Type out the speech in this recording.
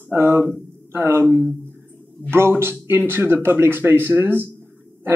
brought into the public spaces.